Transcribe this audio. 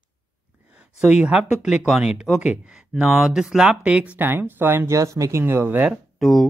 So you have to click on it. Okay, now this lab takes time, so I'm just making you aware to